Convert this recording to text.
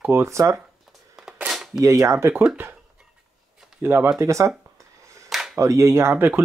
कोसर, ये यहाँ पे खुट ये दबाते के साथ, और ये यहाँ पे।